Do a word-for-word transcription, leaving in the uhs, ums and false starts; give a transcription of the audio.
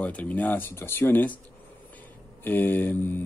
Determinadas situaciones. Eh,